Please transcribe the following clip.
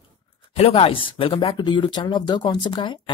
Hello guys, welcome back to the YouTube channel of The Concept Guy.